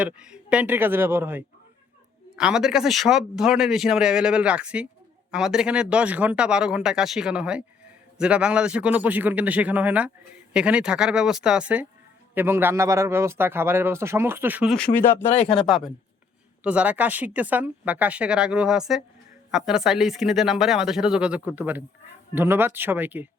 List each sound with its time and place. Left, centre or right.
0.0 s speech: centre
15.2 s speech: left
15.6 s speech: centre